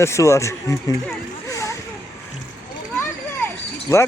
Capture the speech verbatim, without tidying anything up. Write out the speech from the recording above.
Su var. Bak.